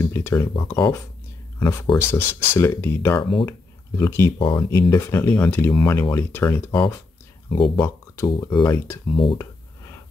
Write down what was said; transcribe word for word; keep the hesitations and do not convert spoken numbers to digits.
Simply turn it back off, and of course just select the dark mode. It will keep on indefinitely until you manually turn it off and go back to light mode.